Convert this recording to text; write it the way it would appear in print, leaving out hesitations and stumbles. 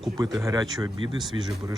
Купити гарячі обіди, свіжі.